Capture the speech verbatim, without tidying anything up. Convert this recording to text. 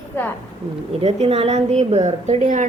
ഉം, ഇരുപത്തിനാലാം തീയതി ബർത്ത്ഡേ ആണ്.